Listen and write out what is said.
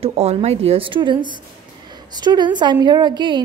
To all my dear students. Students, I'm here again.